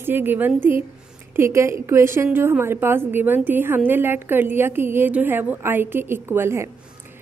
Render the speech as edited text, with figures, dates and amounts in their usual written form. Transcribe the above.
ये गिवन थी, ठीक है। इक्वेशन जो हमारे पास गिवन थी, हमने लेट कर लिया कि ये जो है वो आई के इक्वल है।